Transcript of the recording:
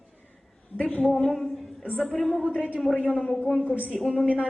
Дипломом за перемогу у третьому районному конкурсі у номінації.